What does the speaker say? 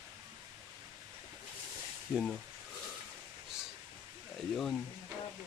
Yun o. Ayun.